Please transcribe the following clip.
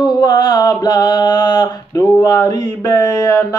12 2016.